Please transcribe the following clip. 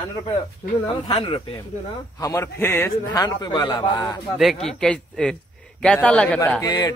धान रोपे, हम धान रोपे, हमर फेस धान रोपे वाला बा। देखी कैसा लगता। मार्केट।